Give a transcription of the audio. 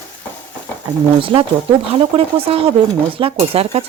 আর মশলা যত ভালো করে কষা হবে, মশলা কষার কাছে।